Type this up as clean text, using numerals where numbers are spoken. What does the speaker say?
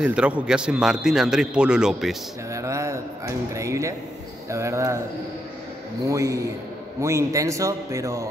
El trabajo que hace Martín Andrés Polo López. La verdad, algo increíble. La verdad, muy, muy intenso, pero.